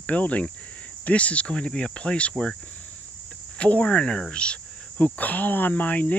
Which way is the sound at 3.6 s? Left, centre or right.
Left.